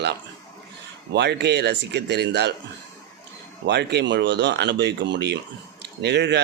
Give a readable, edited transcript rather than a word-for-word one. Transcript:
வாழ்க்கையை ரசிக்க தெரிந்தால் வாழ்க்கை முழுவதும் அனுபவிக்க முடியும். நிகழ்கால.